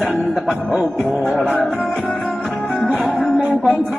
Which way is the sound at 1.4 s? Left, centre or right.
Centre.